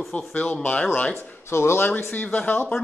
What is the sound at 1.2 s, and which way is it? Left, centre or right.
Speech, left.